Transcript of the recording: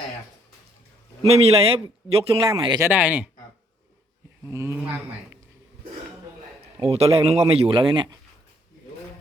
ไม่มีอะไรครับยกช่วงล่างใหม่ก็ใช้ได้นี่ ครับ อืม ช่วงล่างใหม่ โอ้ตอนแรกนึกว่าไม่อยู่แล้วเนี่ย